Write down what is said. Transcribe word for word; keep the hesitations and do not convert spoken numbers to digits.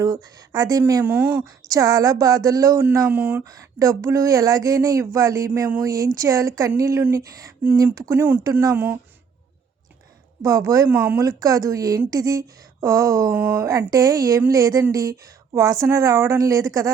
అది మేము చాలా బాధల్లో ఉన్నాము. డబ్బులు ఎలాగైనా ఇవ్వాలి. మేము ఏం చేయాలి? కన్నీళ్ళు నింపుకుని ఉంటున్నాము. బాబోయ్, మామూలు కాదు. ఏంటిది? అంటే ఏం లేదండి, వాసన రావడం లేదు కదా.